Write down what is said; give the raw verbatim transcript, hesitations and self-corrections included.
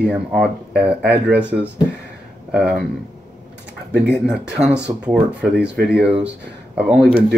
M ad- uh, addresses. Um, I've been getting a ton of support for these videos. I've only been doing